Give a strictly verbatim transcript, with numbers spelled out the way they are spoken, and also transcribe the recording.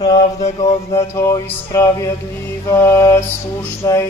Prawdę godne to i sprawiedliwe, słuszne.